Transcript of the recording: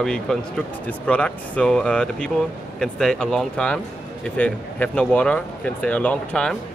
We construct this product so the people can stay a long time. If they have no water, can stay a long time.